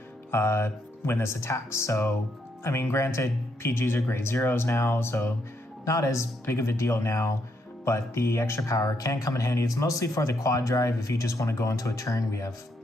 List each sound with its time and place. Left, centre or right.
0.3 s speech: left
5.9 s speech: left